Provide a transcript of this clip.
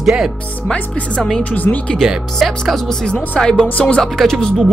Gaps, mais precisamente os Nick Gaps. Gaps, caso vocês não saibam, são os aplicativos do